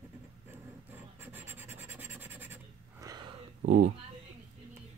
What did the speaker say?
Ooh.